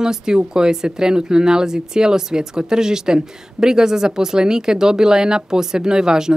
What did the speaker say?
U kojoj se trenutno nalazi cijelo svjetsko tržište, briga za zaposlenike dobila je na posebnoj važnosti.